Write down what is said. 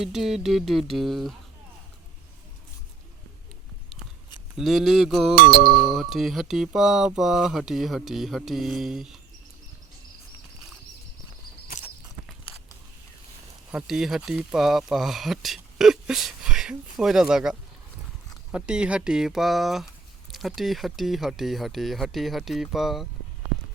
Do do do do. Lily গো হাঁটি হাঁটি পা পা হাঁটি হাঁটি হাঁটি হাঁটি হাঁটি পা পা হাঁটি পয়রা জায়গা হাঁটি হাঁটি পা হাঁটি হাঁটি হাঁটি হাঁটি হাঁটি হাঁটি পা।